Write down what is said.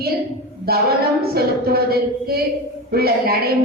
கவனம் செலுத்துவதற்கு உள்ள.